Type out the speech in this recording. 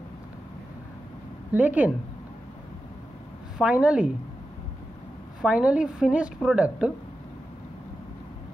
लेकिन finally finished product.